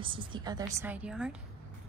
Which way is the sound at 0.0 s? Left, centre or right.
Centre.